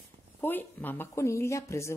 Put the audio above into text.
Poi mamma coniglia prese